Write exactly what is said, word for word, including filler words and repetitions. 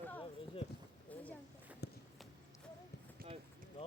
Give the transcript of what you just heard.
Recep. Hocam. Hayır.